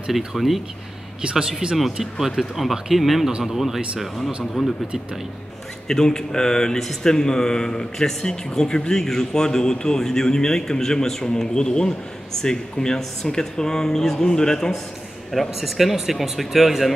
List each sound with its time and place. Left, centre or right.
0.1 s speech: centre
1.6 s speech: right
2.1 s speech: centre
5.9 s a man's voice: centre
15.3 s speech: centre